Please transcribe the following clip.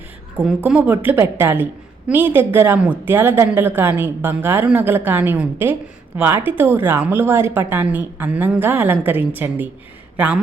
కుంకుమ బొట్లు పెట్టాలి. మీ దగ్గర ముత్యాల దండలు కానీ బంగారు నగలు కానీ ఉంటే వాటితో రాముల వారి పటాన్ని అందంగా అలంకరించండి.